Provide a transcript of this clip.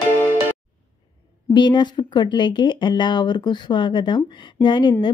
Beena's food കോർട്ടിലേക്ക് എല്ലാവർക്കും സ്വാഗതം. ഞാനിന്ന്